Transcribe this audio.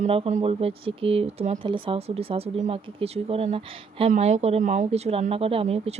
তোমরা এখন বলবে যে কি তোমার তাহলে শাশুড়ি মা কি কিছুই করে না? হ্যাঁ, মায়ও করে, মাও কিছু রান্না করে, আমিও কিছু।